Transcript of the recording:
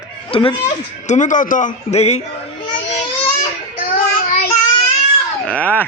তুমি তুমি কও তো দেখি। আহ।